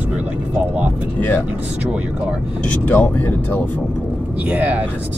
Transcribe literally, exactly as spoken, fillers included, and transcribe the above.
Where like you fall off and Yeah. you destroy your car. Just don't hit a telephone pole. Yeah, just.